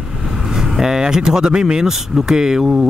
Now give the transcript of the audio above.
A gente roda bem menos do que o